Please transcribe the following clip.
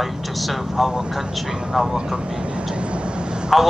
To serve our country and our community. Our